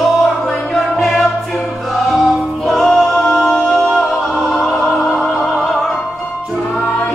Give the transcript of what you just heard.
When you're nailed to the floor.